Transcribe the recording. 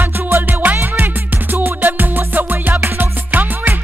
Control the winery. To them know so we have no stangery.